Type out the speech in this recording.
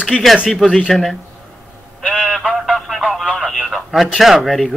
کی کیسی پوزیشن ہے؟ بڑا ٹف مقابلہ ہونا جی اوہدا۔ اچھا، ویری۔